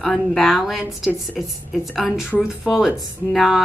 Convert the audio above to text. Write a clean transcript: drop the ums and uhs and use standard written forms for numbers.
Unbalanced. It's untruthful. It's not.